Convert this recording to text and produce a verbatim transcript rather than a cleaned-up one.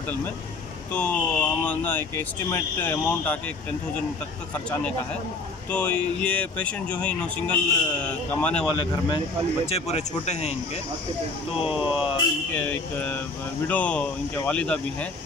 में तो हम ना एक एस्टिमेट अमाउंट आके एक टेन थाउजेंड तक का खर्च आने का है। तो ये पेशेंट जो है इन्हों सिंगल कमाने वाले घर में, बच्चे पूरे छोटे हैं इनके, तो इनके एक विडो इनके वालिदा भी हैं।